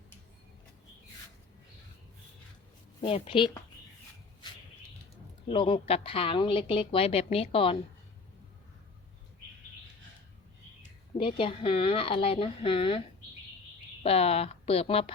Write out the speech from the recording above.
เนี่ยพริก ลงกระถางเล็กๆไว้แบบนี้ก่อน เดี๋ยวจะหาอะไรนะหา เปลือกมะพ